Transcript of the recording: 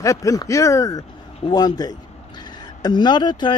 Happen here one day. Another time.